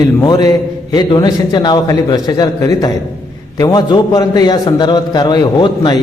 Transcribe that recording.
मोरे हे डोनेशनच्या नावाखाली भ्रष्टाचार करीत आहेत. तेव्हा जोपर्यंत या संदर्भात कारवाई होत नाही.